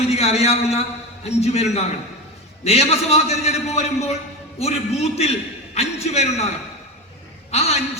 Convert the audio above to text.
അറിയാവുന്ന 5 പേരുണ്ടാകണം. നിയമസഭാ തെരഞ്ഞെടുപ്പ് വരുമ്പോൾ ഒരു ബൂത്തിൽ 5 പേരുണ്ടാകണം. ആ 5